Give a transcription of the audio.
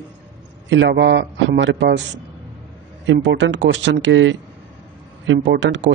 अलावा हमारे पास important question